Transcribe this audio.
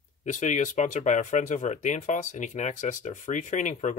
This video is sponsored by our friends over at Danfoss, and you can access their free training program.